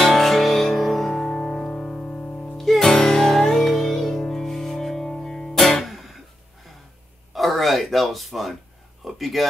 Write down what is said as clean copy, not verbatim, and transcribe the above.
King. Yeah. All right, that was fun. Hope you guys.